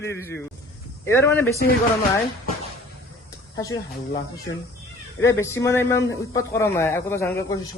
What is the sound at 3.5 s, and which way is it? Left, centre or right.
Speech, centre.